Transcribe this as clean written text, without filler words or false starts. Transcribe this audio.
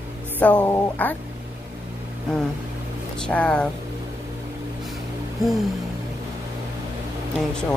So I, child, ain't showing.